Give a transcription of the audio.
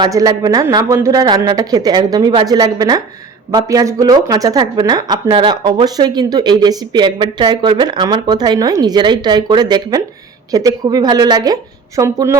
বাজে লাগবে না। না বন্ধুরা, রান্নাটা খেতে একদমই বাজে লাগবে না বা পেঁয়াজগুলোও কাঁচা থাকবে না। আপনারা অবশ্যই কিন্তু এই রেসিপি একবার ট্রাই করবেন, আমার কথাই নয়, নিজেরাই ট্রাই করে দেখবেন, খেতে খুবই ভালো লাগে। সম্পূর্ণ।